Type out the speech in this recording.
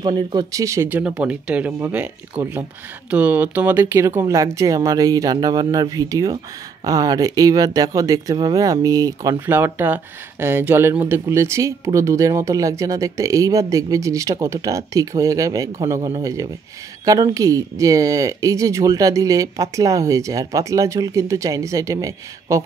পনির করছি, সেই জন্য পনিরটা এরমভাবে করলাম। তো তোমাদের কীরকম লাগছে আমার এই রান্নাবান্নার ভিডিও? আর এইবার দেখো, দেখতে পাবে আমি কর্নফ্লাওয়ারটা জলের মধ্যে গুলেছি, পুরো দুধের মতন লাগছে না দেখতে? এইবার দেখবে জিনিসটা কতটা ঠিক হয়ে যাবে, ঘন ঘন হয়ে যাবে। কারণ কি যে এই যে ঝোলটা দিলে পাতলা হয়ে যায়, আর পাতলা ঝোল কিন্তু চাইনিজ আইটেমে।